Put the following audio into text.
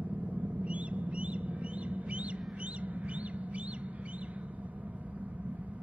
(no speech)